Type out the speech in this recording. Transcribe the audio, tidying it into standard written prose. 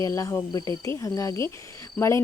ಎಲ್ಲ ಹೋಗ್ಬಿಟ್ಟೈತಿ. ಹಾಗಾಗಿ ಮಳೆ.